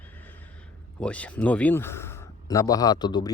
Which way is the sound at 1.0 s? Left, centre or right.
Centre.